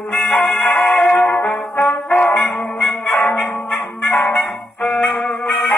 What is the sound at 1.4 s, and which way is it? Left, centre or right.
Brass instrument, left.